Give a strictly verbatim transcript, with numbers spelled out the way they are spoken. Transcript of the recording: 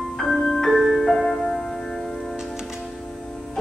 (no speech)